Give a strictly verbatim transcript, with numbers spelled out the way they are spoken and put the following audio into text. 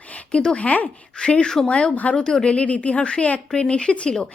কিন্তু হ্যাঁ, সেই সময়ও ভারতীয় রেলের ইতিহাসে এক ট্রেন এসেছিল।